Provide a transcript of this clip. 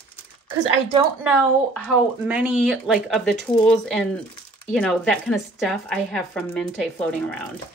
Because I don't know how many like of the tools and, you know, that kind of stuff I have from Mintay floating around.